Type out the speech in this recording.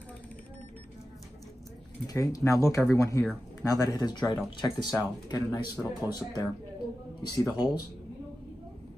Okay, now look everyone here. Now that it has dried up, check this out. Get a nice little close-up there. You see the holes?